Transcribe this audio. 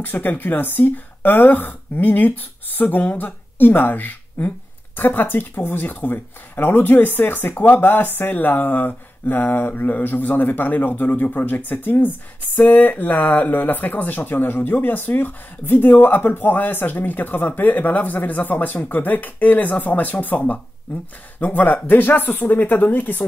Se calcule ainsi: heure, minute, seconde, image. Très pratique pour vous y retrouver. Alors l'audio SR, c'est quoi? Bah, c'est je vous en avais parlé lors de l'Audio Project Settings, c'est la fréquence d'échantillonnage audio, bien sûr. Vidéo Apple ProRes HD 1080p, et ben là vous avez les informations de codec et les informations de format. Donc voilà, déjà ce sont des métadonnées qui sont